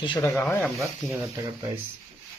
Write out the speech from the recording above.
টাকা হয়, আমরা 3000 টাকার প্রাইস।